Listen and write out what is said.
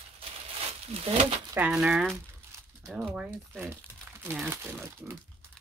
This banner, oh, why is it nasty looking?